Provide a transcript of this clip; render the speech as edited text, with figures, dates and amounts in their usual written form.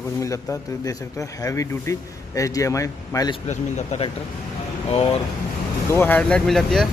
कुछ मिल जाता है। तो देख सकते हो heavy duty HDMI mileage plus मिल जाता है ट्रैक्टर। और दो हेडलाइट मिल जाती है।